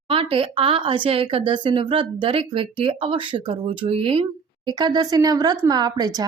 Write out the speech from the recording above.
માટે આ અજય એકાદશીનું વ્રત દરેક વ્યક્તિએ અવશ્ય કરવું જોઈએ. એકાદશીના વ્રતમાં આપણે